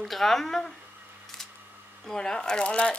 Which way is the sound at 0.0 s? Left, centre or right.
Centre.